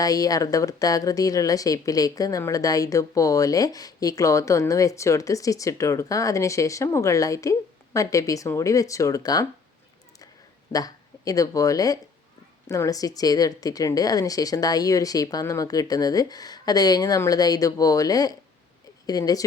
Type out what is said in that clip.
ഈ അർദ്ധവൃത്താകൃതിയിലുള്ള ഷേപ്പിലേക്ക് നമ്മളിതാ ഇതുപോലെ ഈ ക്ലോത്ത് ഒന്ന് വെച്ച് കൊടുത്ത് സ്റ്റിച്ചിട്ട് കൊടുക്കാം. അതിനുശേഷം മുകളിലായിട്ട് മറ്റേ പീസും കൂടി വെച്ച് കൊടുക്കാം. ദാ ഇതുപോലെ നമ്മൾ സ്റ്റിച്ച് ചെയ്തെടുത്തിട്ടുണ്ട്. അതിനുശേഷം ദാ ഈ ഒരു ഷേപ്പാണ് നമുക്ക് കിട്ടുന്നത്. അത് കഴിഞ്ഞ് നമ്മളിതാ ഇതുപോലെ ഇതിന്റെ